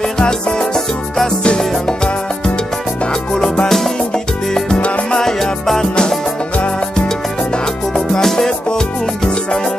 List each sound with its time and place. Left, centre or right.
0.2 s music: centre
0.7 s music: centre
3.6 s music: centre
4.7 s music: left
5.2 s music: centre
8.1 s music: centre